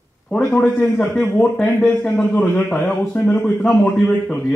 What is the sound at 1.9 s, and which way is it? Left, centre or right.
A man's voice, left.